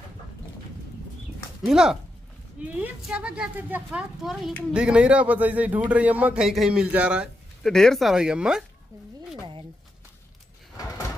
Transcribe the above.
मिला? दिख नहीं रहा, बस ऐसे ही ढूंढ रही अम्मा, कहीं कहीं मिल जा रहा है। तो ढेर सारा है अम्मा।